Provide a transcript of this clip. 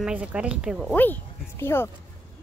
Mas agora ele pegou. Ui, espirrou.